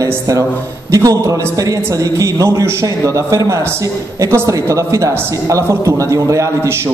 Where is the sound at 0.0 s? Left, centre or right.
Right.